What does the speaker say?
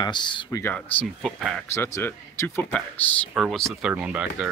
We got some foot packs. That's it. 2 foot packs. Or what's the third one back there?